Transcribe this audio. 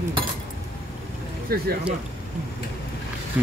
谢谢阿嬷。